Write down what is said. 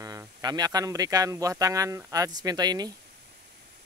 Kami akan memberikan buah tangan alat Cisminto ini.